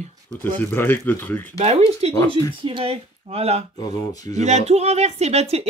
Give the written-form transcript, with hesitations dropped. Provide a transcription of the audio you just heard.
Toi, t'as s'est barré avec le truc. Bah oui, je t'ai dit que je tirais. Voilà. Pardon, excusez-moi. Il a tout renversé. Bah,